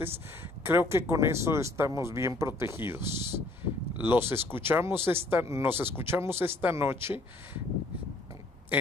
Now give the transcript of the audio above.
Creo que con eso estamos bien protegidos. Nos escuchamos esta noche.